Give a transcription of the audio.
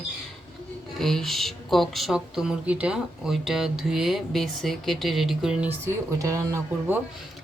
এই কক শক্ত মুরগিটা ওইটা ধুয়ে বেছে কেটে রেডি করে নিছি, ওইটা রান্না করব।